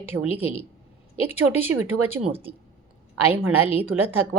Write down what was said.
ठेवली गेली. एक छोटीशी विठोबाची मूर्ती. आई म्हणाली, तुला थकवा.